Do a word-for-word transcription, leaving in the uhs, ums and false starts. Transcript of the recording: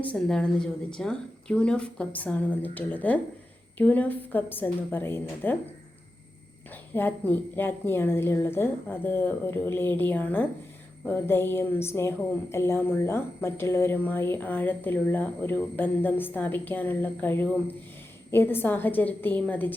എന്താണെന്ന് ചോദിച്ചാൽ queen of cups ആണ് വന്നിട്ടുള്ളത്. Queen of cups എന്ന് പറയുന്നത് രാജ്ഞി, രാജ്ഞിയാണ് അതിലുള്ളത്. അത് ഒരു ലേഡിയാണ്. ദയയും സ്നേഹവും എല്ലാമുള്ള, മറ്റുള്ളവരുമായി ആഴത്തിലുള്ള ഒരു ബന്ധം സ്ഥാപിക്കാനുള്ള കഴിവും ഏത് സാഹചര്യത്തെയും അതിജീ.